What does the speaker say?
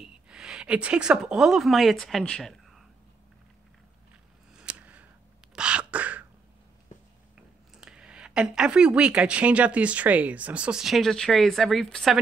It takes up all of my attention. Fuck. And every week I change out these trays. I'm supposed to change the trays every 7